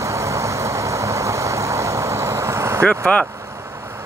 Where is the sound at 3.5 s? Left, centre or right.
Right.